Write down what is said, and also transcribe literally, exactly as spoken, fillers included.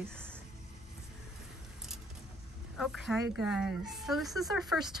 Okay, guys, so this is our first